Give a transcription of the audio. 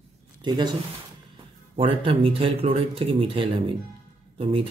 ঠিক আছে, পরেরটা মিথাইল ক্লোরাইড থেকে মিথাইল অ্যামিন। তো।